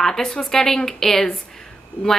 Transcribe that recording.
This was getting is when